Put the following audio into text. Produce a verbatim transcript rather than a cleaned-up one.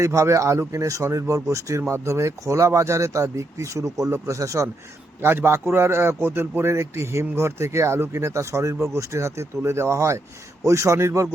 ভাবে আলু কিনে স্বনির্ভর গোষ্ঠীর মাধ্যমে খোলা বাজারে তা বিক্রি শুরু করলো প্রশাসন। আজ বাঁকুড়ার আহ, কোতুলপুরের একটি হিমঘর থেকে আলু কিনে তা স্বনির্ভর গোষ্ঠীর হাতে তুলে দেওয়া হয়। ওই স্বনির্ভর।